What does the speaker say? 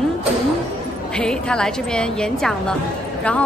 培，他来这边演讲了，然后。